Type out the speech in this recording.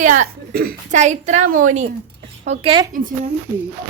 Chaitra Moni. Okay.